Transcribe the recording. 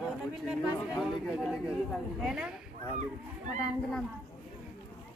है ना?